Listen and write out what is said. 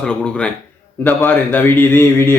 கொடுக்குறேன். இந்த பாரு, இந்த வீடியோ, இதையும் வீடியோ.